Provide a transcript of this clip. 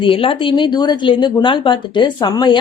இது எல்லாத்தையுமே தூரத்துல இருந்து குணால் பார்த்துட்டு செம்மையா.